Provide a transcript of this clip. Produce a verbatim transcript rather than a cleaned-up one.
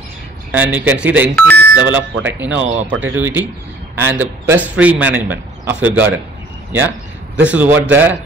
And you can see the increased level of protect, you know, productivity and the pest-free management of your garden. Yeah, this is what the